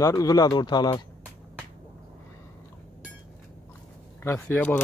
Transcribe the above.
Uziladi, o'rtoqlar. Rossiya bozor.